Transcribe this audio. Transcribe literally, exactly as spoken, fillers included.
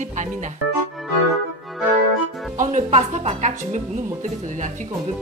Amina. On ne passe pas par quatre chemins pour nous montrer que c'est de la fille qu'on veut.